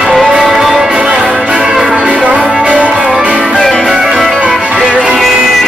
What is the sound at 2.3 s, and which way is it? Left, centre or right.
Music, right.